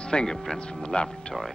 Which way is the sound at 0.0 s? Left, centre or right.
Left.